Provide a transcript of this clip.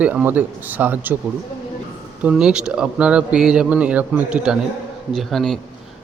আমাদের সাহায্য করুন। তো নেক্সট আপনারা পেয়ে যাবেন এরকম একটি টানেল, যেখানে।